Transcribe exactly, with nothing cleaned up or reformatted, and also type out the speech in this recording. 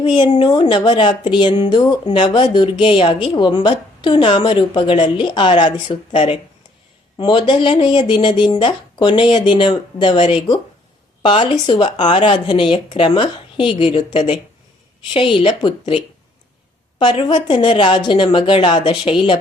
ದೇವಿಯನ್ನು ನವರಾತ್ರಿಯಂದು ನವದುರ್ಗೆಯಾಗಿ ಒಂಬತ್ತು ನಾಮರೂಪಗಳಲ್ಲಿ ಆರಾಧಿಸುತ್ತಾರೆ. ಮೊದಲನೆಯ ದಿನದಿಂದ ಕೊನೆಯ ದಿನದವರೆಗೂ ಪಾಲಿಸುವ ಆರಾಧನೆಯ ಕ್ರಮ ಹೀಗಿರುತ್ತದೆ. ಶೈಲಪುತ್ರಿ. ಪರ್ವತನ ರಾಜನ ಮಗಳಾದ ಶೈಲ.